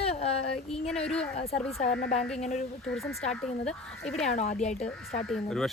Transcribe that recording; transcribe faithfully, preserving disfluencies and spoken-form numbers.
ഇങ്ങനെ ഒരു സർവീസ് സഹകരണ ബാങ്ക് ഇങ്ങനെ ഒരു ടൂറിസം സ്റ്റാർട്ട് ചെയ്യുന്നത് ഇവിടെയാണോ ആദ്യമായിട്ട് സ്റ്റാർട്ട് ചെയ്യുന്നത്?